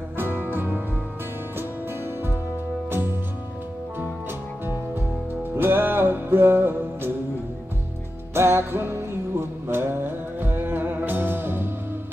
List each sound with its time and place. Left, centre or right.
0.2 s music: right
5.6 s music: right
8.4 s music: right